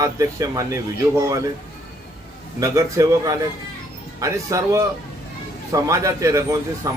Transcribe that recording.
अध्यक्ष मान्य विजूभाऊ आले, नगरसेवक आले आणि सर्व समाजाचे, रघुवंशी समाज.